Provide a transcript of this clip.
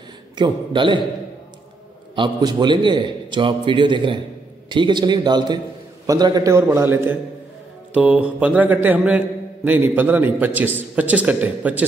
क्यों डालें? आप कुछ बोलेंगे जो आप वीडियो देख रहे हैं? ठीक है, चलिए डालते हैं। 15 कट्टे और बढ़ा लेते हैं। तो 15 कट्टे हमने, नहीं 15 नहीं, 25 कट्टे, 25।